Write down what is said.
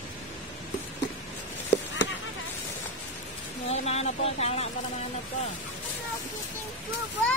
Mau mangan apa? Salak apa mangan apa? Aku mau bikin bubur.